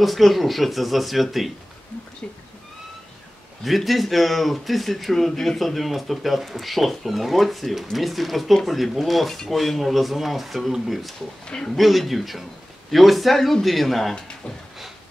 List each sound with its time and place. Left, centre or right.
0.0 s speech: centre
3.6 s speech: centre
11.4 s speech: centre
11.7 s speech: centre